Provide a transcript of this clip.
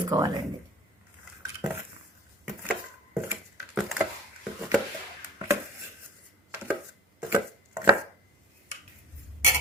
చేసుకోవాలండి.